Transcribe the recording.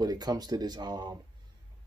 When it comes to this.